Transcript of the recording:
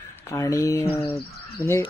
आणि म्हणजे.